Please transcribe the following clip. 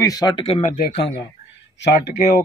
وی سٹ کے میں دیکھاں گا۔ سٹ کے اوہ۔